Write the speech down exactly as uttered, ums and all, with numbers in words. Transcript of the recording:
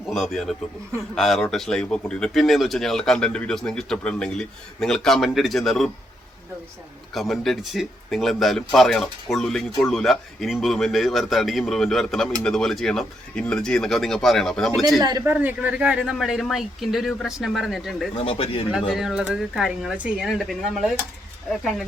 മൂന്നാമത് ഞാൻ എത്തുന്നു. ആ റൊട്ടേഷനിലേക്ക് പോയിക്കൊണ്ടിരിക്കുന്നത്. പിന്നെ എന്ന് വെച്ചാൽ ഞങ്ങളുടെ കണ്ടന്റ് വീഡിയോസ് നിങ്ങൾക്ക് ഇഷ്ടപ്പെട്ടിട്ടുണ്ടെങ്കിൽ നിങ്ങൾ കമന്റ് അടിച്ച് എന്താ കമന്റ് അടിച്ച് നിങ്ങൾ എന്തായാലും പറയണം. കൊള്ളൂല്ലെങ്കിൽ കൊള്ളൂല, ഇനി ഇമ്പ്രൂവ്മെന്റ് വരുത്താണെങ്കിൽ ഇമ്പ്രൂവ്മെന്റ് വരുത്തണം, ഇന്നതുപോലെ ചെയ്യണം, ഇന്നത് ചെയ്യുന്നൊക്കെ നിങ്ങൾ പറയണം. അപ്പൊ നമ്മൾ ചെയ്യും. പിന്നെ എല്ലാരും പറഞ്ഞേക്കുന്ന ഒരു കാര്യം, നമ്മുടെ ഒരു മൈക്കിന്റെ ഒരു പ്രശ്നം പറഞ്ഞിട്ടുണ്ട്. നമ്മ പരിഹരിക്കുന്നതാണ്. അതിനുള്ളത് കാര്യങ്ങൾ ചെയ്യാനുണ്ട്. പിന്നെ നമ്മള് കണ്ടന്റ്.